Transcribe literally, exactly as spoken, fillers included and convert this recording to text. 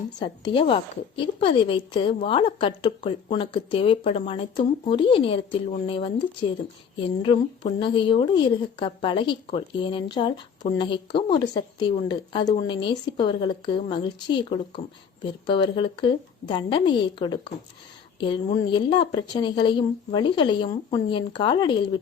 சத்திய வாக்கு. இருப்பதை வைத்து வாழ கற்றுக்கொள். உனக்கு தேவைப்படும் அனைத்தும் உரிய நேரத்தில் உன்னை வந்து சேரும். என்றும் புன்னகையோடு இருக்க பழகிக்கொள். ஏனென்றால் புன்னகைக்கும் ஒரு சக்தி உண்டு. அது உன்னை நேசிப்பவர்களுக்கு மகிழ்ச்சியை கொடுக்கும், வெறுப்பவர்களுக்கு தண்டனையை கொடுக்கும். உன் எல்லா பிரச்சனைகளையும் வழிகளையும் உன் என் காலடியில்.